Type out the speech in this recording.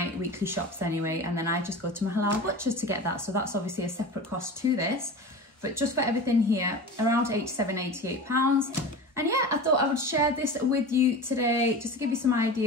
Weekly shops anyway, and then I just go to my halal butchers to get that. So that's obviously a separate cost to this, but just for everything here, around 87, £88. And yeah, I thought I would share this with you today just to give you some idea.